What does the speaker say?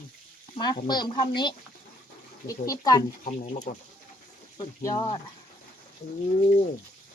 มาเปิดคำนี้ ปิดคลิปกัน คำไหนมาก่อน สุดยอด โอ้